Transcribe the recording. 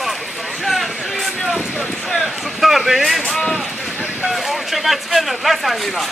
Su qurtardı. Onu köməkçi vermədilər sən yenə.